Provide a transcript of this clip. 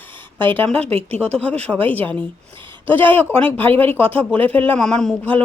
বা এটা আমরা ব্যক্তিগতভাবে সবাই জানি। তো যাই হোক, অনেক ভারী ভারী কথা বলে ফেললাম, আমার মুখ ভালো।